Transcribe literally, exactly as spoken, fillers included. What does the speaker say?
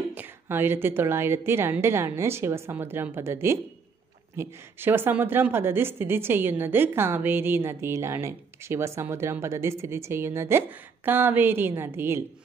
ആയിരത്തി തൊള്ളായിരത്തി രണ്ടിലാണ് ശിവസമുദ്രം പദ്ധതി. ശിവസമുദ്രം പദ്ധതി സ്ഥിതി ചെയ്യുന്നത് കാവേരി നദിയിലാണ്. ശിവസമുദ്രം പദ്ധതി സ്ഥിതി ചെയ്യുന്നത് കാവേരി നദിയിൽ.